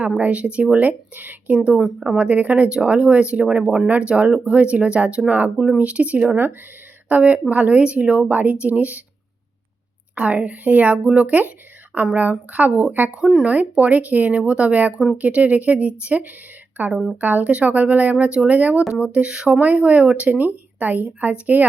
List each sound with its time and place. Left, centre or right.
0.2 s speech: right
1.7 s speech: centre
3.6 s speech: centre
3.8 s speech: right
5.5 s speech: centre
10.2 s speech: right
13.1 s speech: centre
13.4 s speech: right